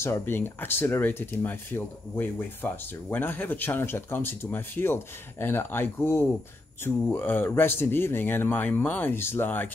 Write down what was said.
Are being accelerated in my field way, way faster. When I have a challenge that comes into my field and I go to rest in the evening and my mind is like